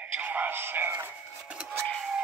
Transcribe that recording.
To myself.